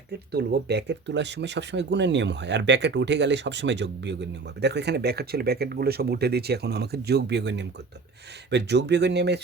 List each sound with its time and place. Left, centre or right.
0.3 s speech: right